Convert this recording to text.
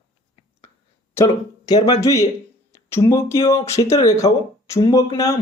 ચલો, ત્યારબાદ જોઈએ ચુંબકીય ક્ષેત્ર રેખાઓ ચુંબકના.